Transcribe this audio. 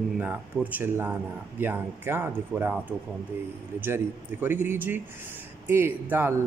Porcellana bianca decorato con dei leggeri decori grigi, e dal